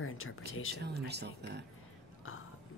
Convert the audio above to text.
Interpretation. Telling yourself that.